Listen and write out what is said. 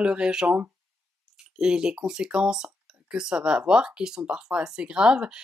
Le régent et les conséquences que ça va avoir, qui sont parfois assez graves.